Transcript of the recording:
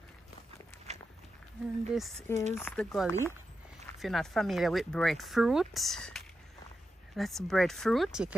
And this is the gully. If you're not familiar with breadfruit, that's breadfruit. You